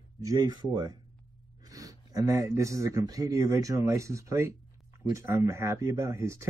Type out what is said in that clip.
J4. And that this is a completely original license plate, which I'm happy about. His